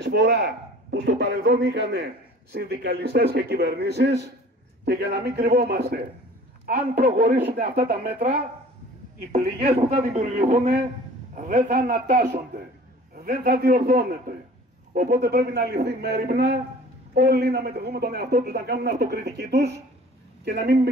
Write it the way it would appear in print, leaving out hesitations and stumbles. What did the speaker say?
Εισφορά που στο παρελθόν είχαν συνδικαλιστές και κυβερνήσεις, και για να μην κρυβόμαστε, αν προχωρήσουν αυτά τα μέτρα, οι πληγές που θα δημιουργηθούν δεν θα ανατάσσονται, δεν θα διορθώνονται. Οπότε πρέπει να ληφθεί μέριμνα, όλοι να μετρηθούμε τον εαυτό τους, να κάνουν αυτοκριτική τους και να μην